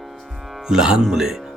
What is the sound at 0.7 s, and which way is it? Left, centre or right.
Speech, centre.